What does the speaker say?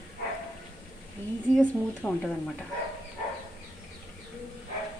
ఈజీగా స్మూత్గా ఉంటుంది అనమాట.